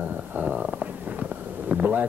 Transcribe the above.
Black.